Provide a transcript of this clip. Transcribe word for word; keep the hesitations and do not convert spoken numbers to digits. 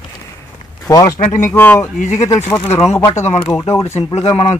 Polyester అంటే మీకు ఈజీగా తెలిసిపోతుంది, రంగు పట్టదు మనకి. ఒకటి ఒకటి సింపుల్గా మనం.